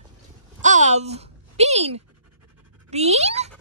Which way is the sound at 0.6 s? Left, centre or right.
Right.